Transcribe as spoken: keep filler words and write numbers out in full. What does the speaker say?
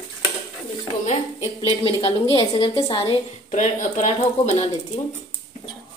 इसको मैं एक प्लेट में निकालूंगी। ऐसे करके सारे पराठों को बना लेती हूँ।